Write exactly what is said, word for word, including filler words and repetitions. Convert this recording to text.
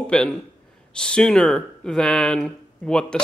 Open sooner than what the